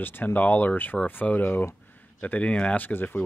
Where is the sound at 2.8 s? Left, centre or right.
Left.